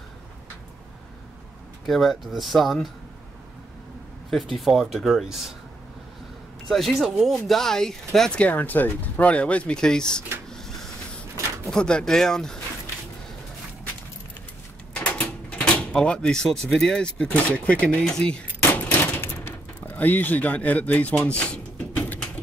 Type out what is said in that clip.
Go out to the sun, 55 degrees. So she's a warm day, that's guaranteed. Rightio, where's my keys? I'll put that down. I like these sorts of videos because they're quick and easy. I usually don't edit these ones.